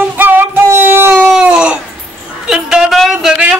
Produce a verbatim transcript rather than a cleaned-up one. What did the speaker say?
बाबू दादा दादा।